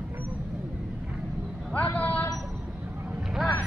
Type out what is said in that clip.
Gerak.